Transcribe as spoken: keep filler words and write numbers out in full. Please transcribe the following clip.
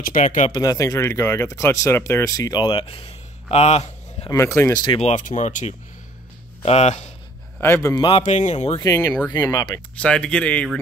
Back up and that thing's ready to go. I got the clutch set up there, seat, all that. Uh, I'm gonna clean this table off tomorrow too. Uh, I've been mopping and working and working and mopping. Decided to get a